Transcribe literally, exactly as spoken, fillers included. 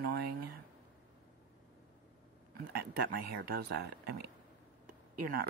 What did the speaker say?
Annoying that my hair does that. I mean, you're not